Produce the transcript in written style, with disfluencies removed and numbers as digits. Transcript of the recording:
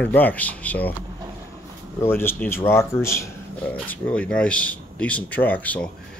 Bucks. So really just needs rockers. It's really nice, decent truck. So.